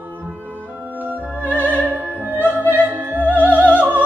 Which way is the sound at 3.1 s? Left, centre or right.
Right.